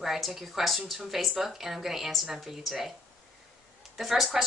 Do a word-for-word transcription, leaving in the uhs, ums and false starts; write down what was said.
Where I took your questions from Facebook and I'm going to answer them for you today. The first question